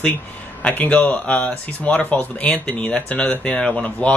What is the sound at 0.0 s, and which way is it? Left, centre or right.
Speech, centre.